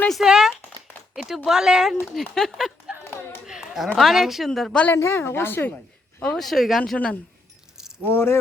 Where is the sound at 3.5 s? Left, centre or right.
Centre.